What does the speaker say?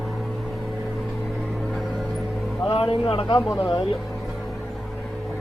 അതാണ് ഇനി നടക്കാൻ പോകുന്ന കാര്യം.